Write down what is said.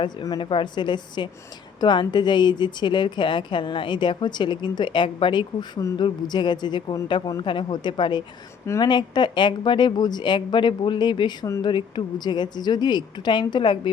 মানে পার্সেল এসছে। তো আনতে যাই, এই যে ছেলের খেলনা, এই দেখো ছেলে কিন্তু একবারেই খুব সুন্দর বুঝে গেছে যে কোনটা কোনখানে হতে পারে, মানে একটা একবারে বললেই বেশ সুন্দর একটু বুঝে গেছে, যদিও একটু টাইম তো লাগবেই।